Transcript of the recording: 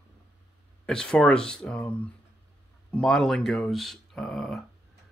As far as modeling goes,